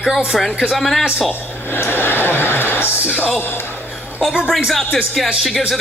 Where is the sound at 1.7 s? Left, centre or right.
Left.